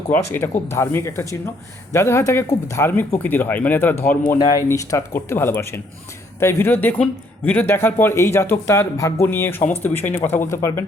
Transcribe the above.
Cross, এটা খুব ধার্মিক একটা চিহ্ন। যাদের হয় থাকে খুব ধার্মিক প্রকৃতির হয়, মানে তারা ধর্ম, ন্যায়, নিষ্ঠা করতে ভালোবাসেন। তাই ভিডিও দেখুন, ভিডিও দেখার পর এই জাতক তার ভাগ্য নিয়ে সমস্ত বিষয় নিয়ে কথা বলতে পারবেন।